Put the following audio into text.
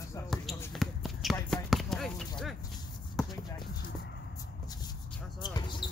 Right, right. He's going all the way right. Swing back, he's shooting. That's all.